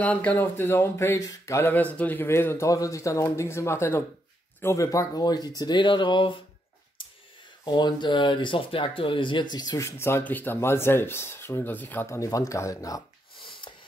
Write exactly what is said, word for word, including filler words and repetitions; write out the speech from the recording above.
Kann auf dieser Homepage. Geiler wäre es natürlich gewesen, wenn Teufel sich da noch ein Ding gemacht hätte. Jo, wir packen euch die C D da drauf. Und äh, die Software aktualisiert sich zwischenzeitlich dann mal selbst. Entschuldigung, dass ich gerade an die Wand gehalten habe.